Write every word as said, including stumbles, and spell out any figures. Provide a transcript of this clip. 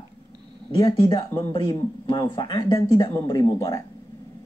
Dia tidak memberi manfaat dan tidak memberi mudarat.